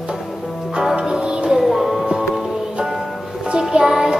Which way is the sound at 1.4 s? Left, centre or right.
Centre.